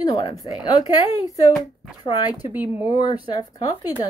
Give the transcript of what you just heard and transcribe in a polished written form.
You know what I'm saying. Okay, so try to be more self-confident.